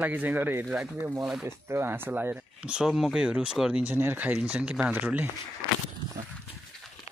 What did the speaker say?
लागि चाहिँ गरेर हेरिरहेको थियो, मलाई त्यस्तो हाँसो लागेर। सब मकैहरू उस गरिदिन्छन् यार, खाइदिन्छन् कि बाँदरहरूले।